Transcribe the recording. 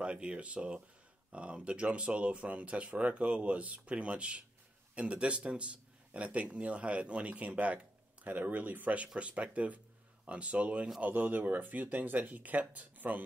5 years. So the drum solo from Tess Ferrerco was pretty much in the distance. And I think Neil had, when he came back, had a really fresh perspective on soloing, although there were a few things that he kept from